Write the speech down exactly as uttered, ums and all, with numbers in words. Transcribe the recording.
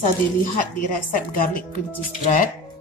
Bisa dilihat di resep garlic cream cheese bread.